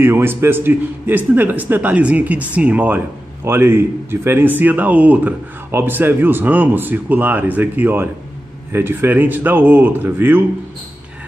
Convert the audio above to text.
Uma espécie de esse detalhezinho aqui de cima, olha. Olha aí, diferencia da outra. Observe os ramos circulares aqui, olha. É diferente da outra, viu?